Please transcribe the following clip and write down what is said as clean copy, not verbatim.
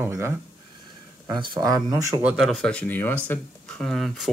With that. I'm not sure what that'll fetch in the US. That